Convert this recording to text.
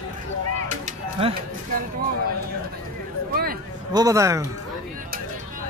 हैं? वो बताएगा।